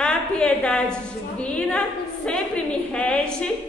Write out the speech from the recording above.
A piedade divina sempre me rege.